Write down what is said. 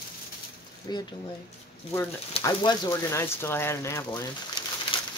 We had to lay. I was organized till I had an avalanche.